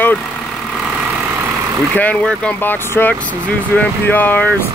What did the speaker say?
We can work on box trucks, Isuzu NPRs,